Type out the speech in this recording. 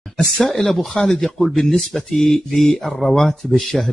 السائل أبو خالد يقول: بالنسبة للرواتب الشهرية.